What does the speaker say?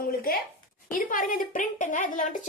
உங்களுக்கு. இது பாருங்க, இது பிரிண்ட்டுங்க. இதுல வந்துட்டு.